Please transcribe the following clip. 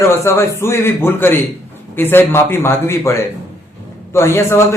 વસાવાએ શું એવી ભૂલ કરી કે સાહેબ માફી માંગવી પડે? તો અહીંયા સવાલ તો